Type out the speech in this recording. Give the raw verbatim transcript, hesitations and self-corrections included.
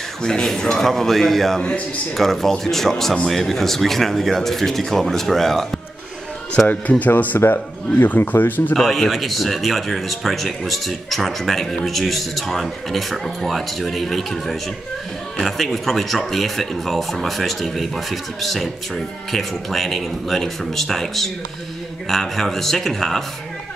We've probably um, got a voltage drop somewhere because we can only get up to fifty kilometres per hour. So can you tell us about your conclusions about the... Oh yeah, I guess uh, the idea of this project was to try and dramatically reduce the time and effort required to do an E V conversion. And I think we've probably dropped the effort involved from my first E V by fifty percent through careful planning and learning from mistakes. Um, however, the second half,